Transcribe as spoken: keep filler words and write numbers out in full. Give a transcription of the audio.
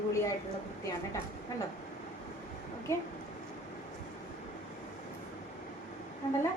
അടിപൊളിയായിട്ടുള്ള കുർത്തിയാണ് കേട്ടോ. കണ്ടോ? ഓക്കെ, കണ്ടല്ലോ.